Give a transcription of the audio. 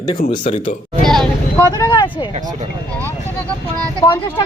দেখুন বিস্তারিত। কত টাকা আছে? 100 টাকা। 50 টাকা।